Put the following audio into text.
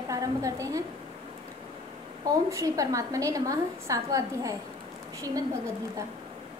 प्रारंभ करते हैं। ओम श्री परमात्मने नमः। सातवां अध्याय, श्रीमद् भगवद गीता।